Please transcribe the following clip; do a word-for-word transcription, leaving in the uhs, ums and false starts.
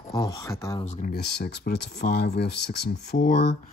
Oh, I thought it was gonna be a six, but it's a five. We have six and four.